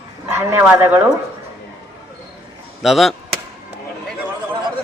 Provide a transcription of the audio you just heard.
ಧನ್ಯವಾದಗಳು. ದಾದಾ.